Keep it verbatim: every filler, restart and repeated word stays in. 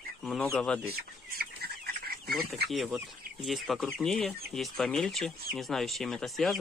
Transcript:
много воды. Вот такие вот. Есть покрупнее, есть помельче. Не знаю, с чем это связано.